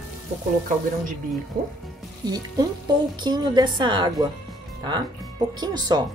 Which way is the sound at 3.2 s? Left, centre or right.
Centre.